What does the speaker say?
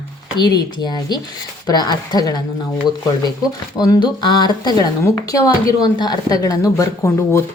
ಈ ರೀತಿಯಾಗಿ ಅರ್ಥಗಳನ್ನು ನಾವು ಓದ್ಕೊಳ್ಬೇಕು. ಒಂದು ಆ ಅರ್ಥಗಳನ್ನು, ಮುಖ್ಯವಾಗಿರುವಂಥ ಅರ್ಥಗಳನ್ನು ಬರ್ಕೊಂಡು.